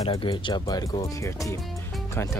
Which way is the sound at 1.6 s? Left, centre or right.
Centre.